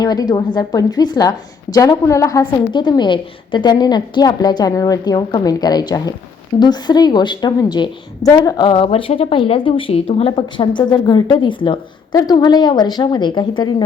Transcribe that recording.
जानेवारी 2025ला ज्याला कुणाला हा संकेत मिळेल तर त्यांनी नक्की आपल्या चॅनलवरती येऊन कमेंट करायची आहे. दुसरी गोष्ट म्हणजे जर वर्षाच्या पहिल्याच दिवशी तुम्हाला पक्ष्यांचं जर घरटं दिसलं तर तुम्हाला या वर्षामध्ये काहीतरी.